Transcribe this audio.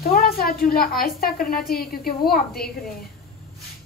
थोड़ा सा चूल्हा आहिस्ता करना चाहिए क्योंकि वो आप देख रहे हैं।